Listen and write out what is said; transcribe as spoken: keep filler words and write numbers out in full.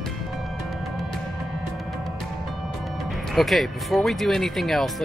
Okay, before we do anything else,